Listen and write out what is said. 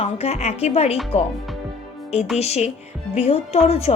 সংখ্যা একেবারেই কম। এদেশে বৃহত্তর।